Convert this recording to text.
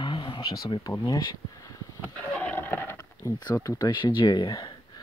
Muszę sobie podnieść. I co tutaj się dzieje?